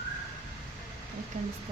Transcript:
ಹೇಗೆ ಕಾಣಿಸ್ತಾ?